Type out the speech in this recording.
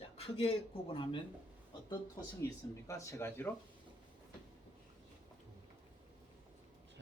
자, 크게 구분하면 어떤 토성이 있습니까? 세 가지로.